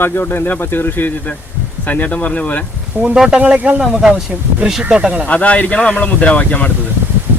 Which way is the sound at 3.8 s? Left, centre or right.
Centre.